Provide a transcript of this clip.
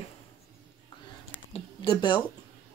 The belt.